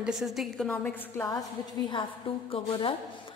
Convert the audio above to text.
This is the economics class which we have to cover up.